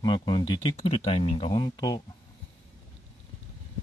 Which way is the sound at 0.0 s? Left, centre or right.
Centre.